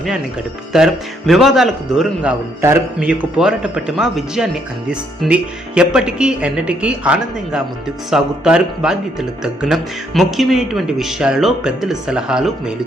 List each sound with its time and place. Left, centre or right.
0.7 s speech: centre